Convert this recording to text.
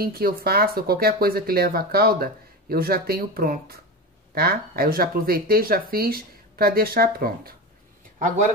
Que eu faço, qualquer coisa que leva a calda, eu já tenho pronto, tá? Aí eu já aproveitei, já fiz pra deixar pronto. Agora